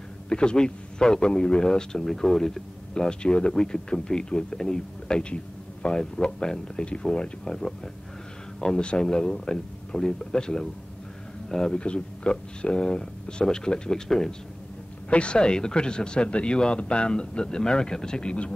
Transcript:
Because we felt when we rehearsed and recorded last year that we could compete with any 85 rock band, 84, 85 rock band, on the same level and probably a better level, because we've got so much collective experience. They say, the critics have said that you are the band that America particularly was